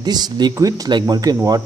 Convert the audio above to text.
This liquid like mercury and water.